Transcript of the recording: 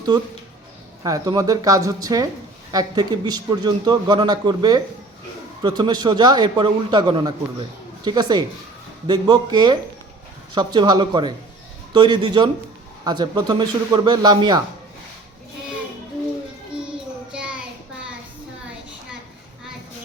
প্রস্তুত? হ্যাঁ, তোমাদের কাজ হচ্ছে 1 থেকে 20 পর্যন্ত গণনা করবে। প্রথমে সোজা, এরপরে উল্টা গণনা করবে, ঠিক আছে? দেখব কে সবচেয়ে ভালো করে। তৈরি দুজন? আচ্ছা, প্রথমে শুরু করবে লামিয়া। 1, 2, 3, 4, 5, 6, 7, 8।